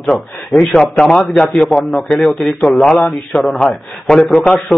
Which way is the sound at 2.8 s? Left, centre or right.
Centre.